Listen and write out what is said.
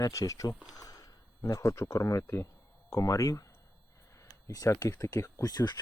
Не чищу. Не хочу кормити комарів і всяких таких кусющих.